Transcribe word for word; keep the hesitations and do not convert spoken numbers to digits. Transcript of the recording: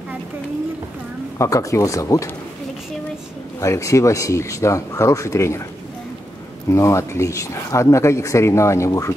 А тренер там. А как его зовут? Алексей Васильевич. Алексей Васильевич, да. Хороший тренер? Да. Ну, отлично. А на каких соревнованиях будешь